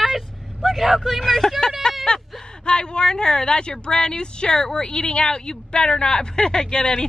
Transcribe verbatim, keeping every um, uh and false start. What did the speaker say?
Guys, look at how clean my shirt is. I warned her, that's your brand new shirt. We're eating out. You better not get any.